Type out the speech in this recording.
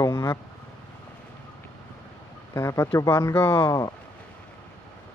งครับ แต่ปัจจุบันก็